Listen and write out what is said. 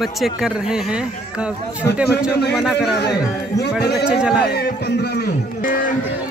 बच्चे कर रहे हैं, छोटे बच्चों को मना करा जा रहा है, बड़े बच्चे जलाए। 15 लोग।